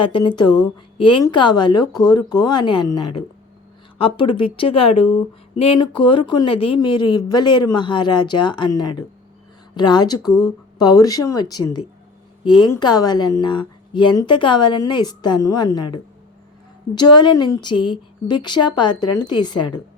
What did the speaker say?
అతనితో ఏం కావాలో కోరుకో అని అన్నాడు. అప్పుడు బిచ్చగాడు, నేను కోరుకున్నది మీరు ఇవ్వలేరు మహారాజా అన్నాడు. రాజుకు పౌరుషం వచ్చింది. ఏం కావాలన్నా ఎంత కావాలన్నా ఇస్తాను అన్నాడు. జోలె నుంచి భిక్షాపాత్రను తీశాడు.